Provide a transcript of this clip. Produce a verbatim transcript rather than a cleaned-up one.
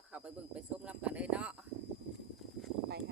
เข้าไปเบิ่งไปส้มลำกันเลยเนาะ ไป.